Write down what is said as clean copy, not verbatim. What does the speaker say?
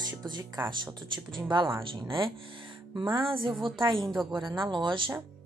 Tipos de caixa, outro tipo de embalagem, né? Mas eu vou tá indo agora na loja.